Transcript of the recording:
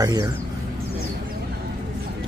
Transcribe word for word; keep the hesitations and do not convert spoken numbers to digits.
Here.